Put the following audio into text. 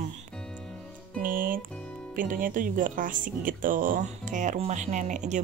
Ini pintunya tuh juga klasik gitu, kayak rumah nenek.